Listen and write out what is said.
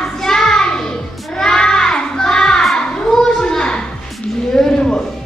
Взяли! Раз, два, дружно! Дерево.